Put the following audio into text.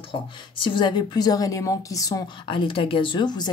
3. Si vous avez plusieurs éléments qui sont à l'état gazeux, vous